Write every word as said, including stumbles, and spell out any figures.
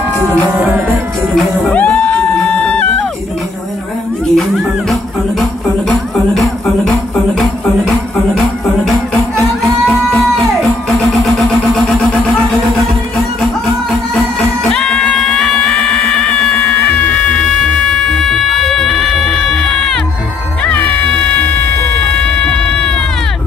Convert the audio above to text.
To the middle, from the back to the middle, from the back to the middle, from the back to the middle and around again. From the back, from the back, from the back, from the back, from the back, from the back, from the back, from the back, from the back, back, back, back, back, back, back, back, back, back, back.